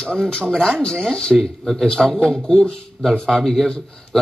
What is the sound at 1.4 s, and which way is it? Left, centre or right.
Speech, centre.